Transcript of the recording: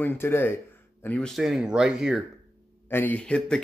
Today, and he was standing right here, and he hit the